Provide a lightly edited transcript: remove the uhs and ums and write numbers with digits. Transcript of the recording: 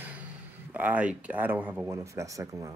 I don't have a winner for that second round.